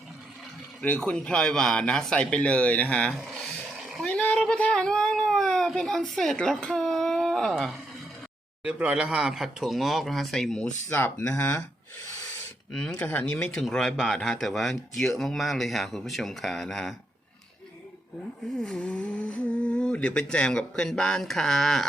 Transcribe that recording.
หรือคุณพลอยหวานนะ ใส่ไปเลยนะฮะ โอ้ยน่ารับประทานมากเลยอะเป็นอันเสร็จแล้วค่ะ เรียบร้อยแล้วค่ะ ผัดถั่วงอกนะคะ ใส่หมูสับนะฮะ กระทะนี้ไม่ถึง100 บาทฮะ แต่ว่าเยอะมากๆเลยค่ะ คุณผู้ชมค่ะนะฮะ เดี๋ยวไปแจมกับเพื่อนบ้านค่ะ